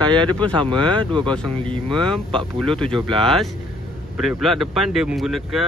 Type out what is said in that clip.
Tayar dia pun sama, 205 40 17. Brake pula depan dia menggunakan